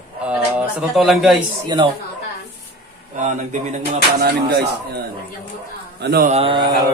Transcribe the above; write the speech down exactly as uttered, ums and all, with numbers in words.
Ah, sa totoo lang guys, you know, ah, nagdumi ng mga paa namin guys. Yan. Ano, ah...